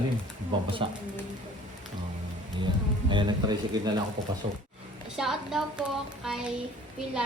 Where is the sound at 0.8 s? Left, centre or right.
Centre.